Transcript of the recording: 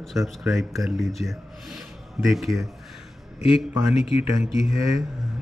Subscribe कर लीजिए। देखिए, एक पानी की टंकी है।